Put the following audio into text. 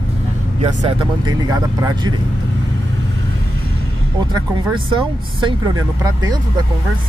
E a seta mantém ligada para a direita. Outra conversão, sempre olhando para dentro da conversão.